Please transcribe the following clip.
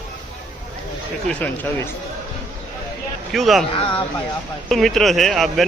2126. કયું ગામ? મિત્ર છે આ.